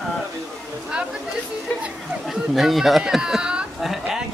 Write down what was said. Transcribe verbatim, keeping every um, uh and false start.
नहीं यार।